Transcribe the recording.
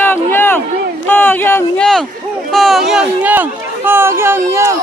허경영, 허경영, 허경영, 허경영.